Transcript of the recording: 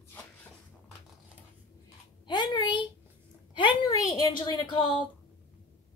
Henry! Henry, Angelina called.